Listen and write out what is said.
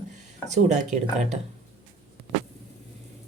ചൂടാക്കിയെടുക്കാം കേട്ടോ.